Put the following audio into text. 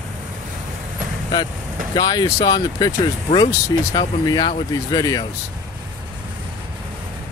That guy you saw in the picture is Bruce. He's helping me out with these videos.